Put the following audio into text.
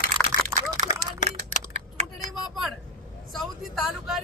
લોકસભાની ચૂંટણીમાં પણ સૌથી તાલુકાની.